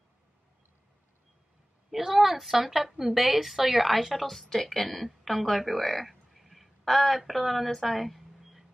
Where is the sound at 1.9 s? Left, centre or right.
Centre.